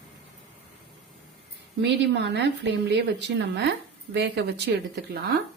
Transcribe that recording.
மீடியமான ஃப்ளேம்லயே வச்சு நம்ம வேக வச்சு எடுத்துக்கலாம்.